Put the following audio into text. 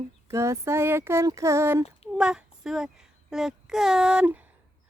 ก็ใส่เขินเขินบ้าสวยเหลือเกิน